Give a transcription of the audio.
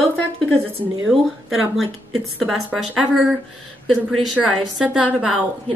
Effect because it's new that I'm like, it's the best brush ever, because I'm pretty sure I've said that about, you